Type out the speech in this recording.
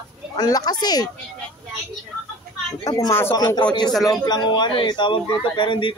Ang lakas eh. Puta, pumasok yung kotse sa loob. Lang o ano eh, tawag dito, pero hindi.